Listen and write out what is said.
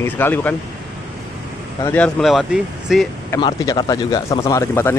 Tinggi sekali bukan? Karena dia harus melewati si MRT Jakarta juga, sama-sama ada jembatannya.